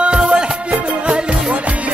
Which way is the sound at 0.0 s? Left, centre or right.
Right.